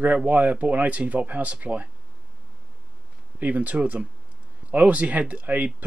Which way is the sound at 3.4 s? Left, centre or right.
Right.